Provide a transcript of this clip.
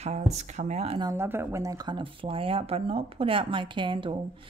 Cards come out, and I love it when they kind of fly out but not put out my candle.